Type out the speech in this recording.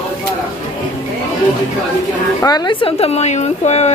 Olha, são tamanho 1, qual é?